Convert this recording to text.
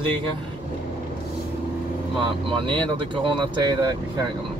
Vliegen. Maar wanneer dat de coronatijden gaan.